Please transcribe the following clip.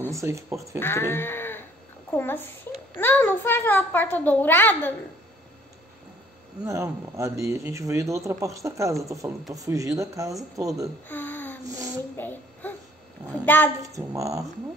Não sei que porta que eu entrei. Como assim? Não, não foi aquela porta dourada? Não, ali a gente veio da outra parte da casa. Eu tô falando pra fugir da casa toda. Ah, boa ideia. Cuidado. Tem uma arma.